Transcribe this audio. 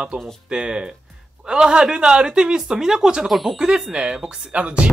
と思って。うわ、ルナ、アルテミスとミナコちゃんのこれ僕ですね。僕、人